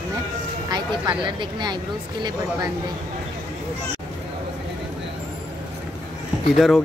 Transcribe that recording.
में आए थे पार्लर देखने आईब्रोज के लिए, बट बंद है। इधर हो।